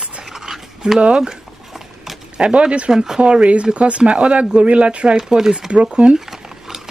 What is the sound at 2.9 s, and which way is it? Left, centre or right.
Speech, centre.